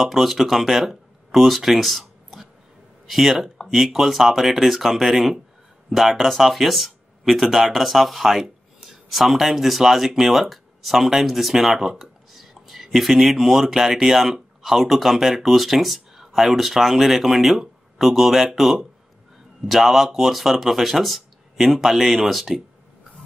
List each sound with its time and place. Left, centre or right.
0.0 s speech: centre
0.8 s a sound: centre
3.1 s speech: centre